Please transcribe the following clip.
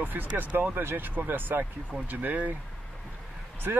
Eu fiz questão da gente conversar aqui com o Dinei. Você já